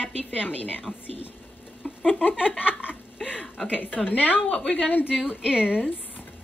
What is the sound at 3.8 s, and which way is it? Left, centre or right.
Speech, left.